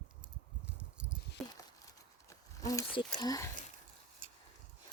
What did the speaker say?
เอาสิคะ